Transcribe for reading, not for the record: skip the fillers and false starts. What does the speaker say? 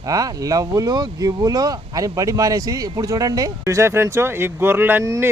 లవ్వులు గివ్వులు అని బడి మానేసి ఇప్పుడు చూడండి. చూసే ఫ్రెండ్స్, ఈ గొర్రెలన్నీ.